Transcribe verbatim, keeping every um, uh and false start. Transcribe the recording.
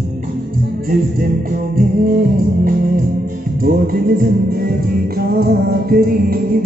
जिस दिन तुम्हें वो दिन जिंदगी का आखिरी।